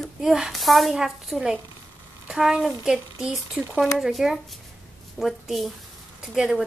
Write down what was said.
You probably have to like kind of get these two corners right here together with.